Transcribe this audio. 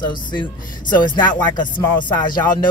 suit. So it's not like a small size. Y'all know.